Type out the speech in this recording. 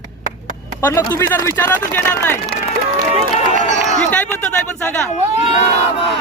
पण मग तुम्ही जर विचारातच येणार नाही, ही काय पद्धत आहे पण सांगा.